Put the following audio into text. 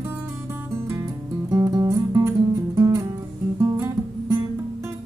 (no speech)